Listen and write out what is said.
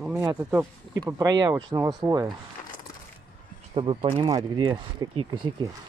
У меня это типа проявочного слоя, чтобы понимать, где какие косяки.